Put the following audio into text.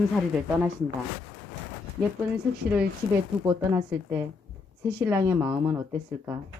살이를 떠나신다. 예쁜 색시를 집에 두고 떠났을 때 새신랑의 마음은 어땠을까?